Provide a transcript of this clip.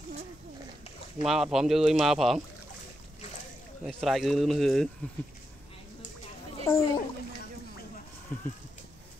មកអត់ព្រមយើងអើយមកផងនេះស្រែកគឺ។